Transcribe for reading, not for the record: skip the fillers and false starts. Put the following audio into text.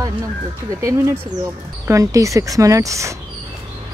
இன்னும் இருக்குது, 10 மினிட்ஸ் இருக்குது. 26 மினிட்ஸ்.